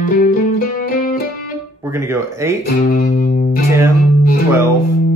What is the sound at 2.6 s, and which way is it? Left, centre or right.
Music, left.